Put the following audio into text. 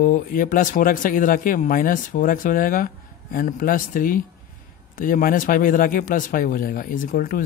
तो ये plus 4x है, इधर आके माइनस 4x हो जाएगा एंड प्लस 3, तो ये माइनस 5 है, इधर आके प्लस 5 हो जाएगा, is equal to.